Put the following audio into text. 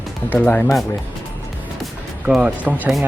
อันตรายมากเลย ก็ต้องใช้งาน